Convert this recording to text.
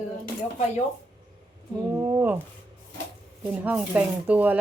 เดี๋ยวค่อยยก โอ้ เป็นห้องแต่งตัว